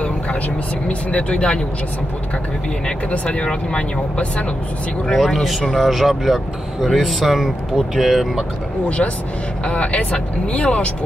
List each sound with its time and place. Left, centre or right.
0.8 s speech: left
3.1 s speech: left
5.0 s speech: centre
8.8 s speech: left